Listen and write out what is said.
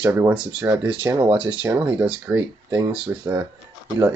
Everyone subscribe to his channel, watch his channel. He does great things with, he